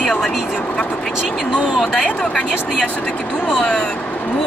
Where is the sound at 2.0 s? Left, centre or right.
Left.